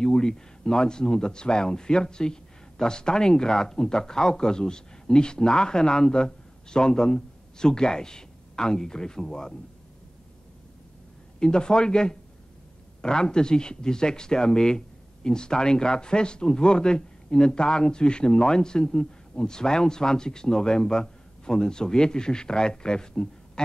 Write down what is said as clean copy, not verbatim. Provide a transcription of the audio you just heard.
Juli 1942, dass Stalingrad und der Kaukasus nicht nacheinander, sondern zugleich angegriffen worden. In der Folge rannte sich die 6. Armee in Stalingrad fest und wurde in den Tagen zwischen dem 19. und 22. November von den sowjetischen Streitkräften.